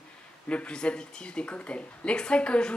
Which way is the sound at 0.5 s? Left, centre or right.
Left.